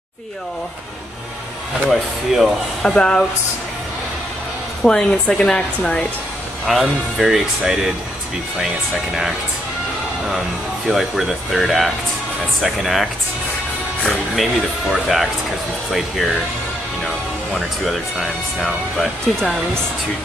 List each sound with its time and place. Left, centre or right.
1.9 s speech: centre
2.8 s speech: centre
4.8 s speech: centre
6.6 s speech: centre
10.9 s speech: centre
17.8 s speech: centre